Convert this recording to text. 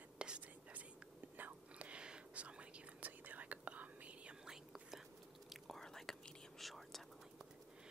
This is it. That's it. No. So I'm gonna give them to either like a medium length or like a medium short type of length.